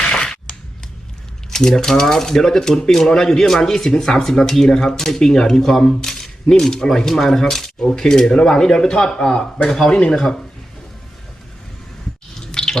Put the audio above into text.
นี่นะครับ เดี๋ยวเราจะตุ๋นปิงของเรานะอยู่ที่ประมาณ 20-30 นาทีนะครับ ให้ปิงมีความนิ่มอร่อยขึ้นมานะครับ โอเคเดี๋ยวระหว่างนี้เดี๋ยวไปทอดใบกะเพรานิดนึงนะครับ ตอ